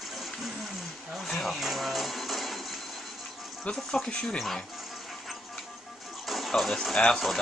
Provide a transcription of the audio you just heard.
I don't see any arrows. Who the fuck is shooting me? Oh, this asshole.